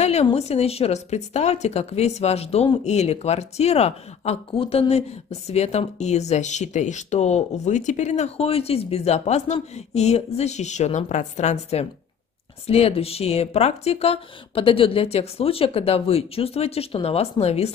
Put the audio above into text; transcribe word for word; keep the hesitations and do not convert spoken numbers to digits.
Далее мысленно еще раз представьте, как весь ваш дом или квартира окутаны светом и защитой, и что вы теперь находитесь в безопасном и защищенном пространстве. Следующая практика подойдет для тех случаев, когда вы чувствуете, что на вас нависла